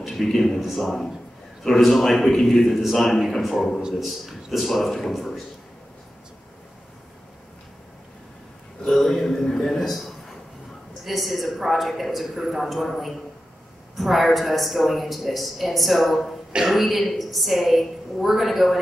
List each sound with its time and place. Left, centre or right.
0.0 s a man's voice: centre
0.6 s a woman's voice: centre
8.9 s a man's voice: centre